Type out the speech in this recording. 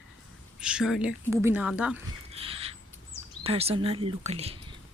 Şöyle bu binada personel lokali.